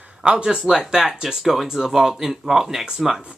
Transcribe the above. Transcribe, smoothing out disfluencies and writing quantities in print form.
I'll just let that just go into the vault next month.